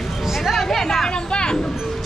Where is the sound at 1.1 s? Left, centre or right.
Left.